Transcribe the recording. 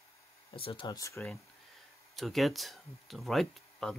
As a touch screen. To get the right button.